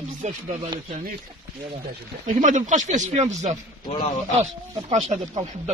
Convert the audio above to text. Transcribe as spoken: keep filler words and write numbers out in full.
بزاف شباب هذا ثانيك، لكن ما تبقاش فيه سفيان بزاف، ما بقاش ما بقاش هذا، بقاو حبات.